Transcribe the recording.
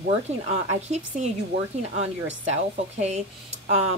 Working on, I keep seeing you working on yourself, okay?